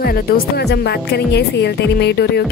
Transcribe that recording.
Hello दोस्तों, आज हम बात करेंगे सीरियल तेरी मेरी डोरियो।